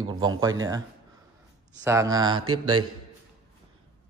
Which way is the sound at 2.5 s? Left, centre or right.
Right.